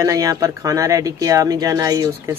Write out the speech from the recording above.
ना यहाँ पर खाना रेडी किया, अम्मी जान आई उसके।